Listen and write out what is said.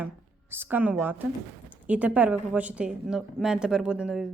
Сканувати. І тепер ви побачите, ну, в мене тепер буде новий.